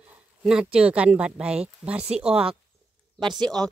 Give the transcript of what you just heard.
นัดเจอกันบัดใด บัดสิออก บัดสิออก